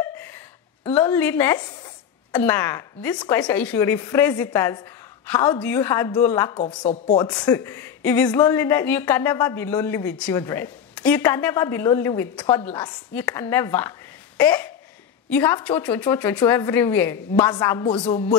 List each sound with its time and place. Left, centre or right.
0.9 s a woman's voice: centre; by 18.3 s left